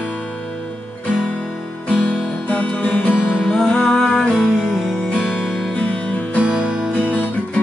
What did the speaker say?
E tātou mai.